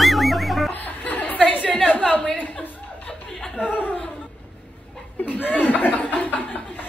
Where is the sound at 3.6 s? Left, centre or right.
Left.